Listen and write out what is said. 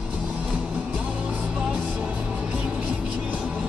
Donald Sparks and Pinky Cupid.